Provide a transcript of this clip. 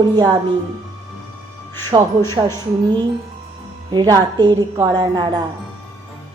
করি আমি, সহসা শুনি রাতের কড়া নাড়া।